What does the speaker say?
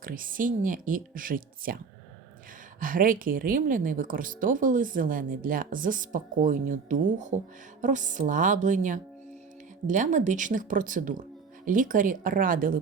Воскресіння і життя. Греки й римляни використовували зелений для заспокоєння духу, розслаблення, для медичних процедур. Лікарі радили.